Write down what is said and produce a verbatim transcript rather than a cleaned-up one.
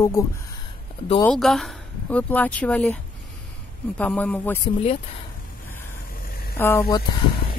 Долго выплачивали, по-моему, восемь лет. А вот.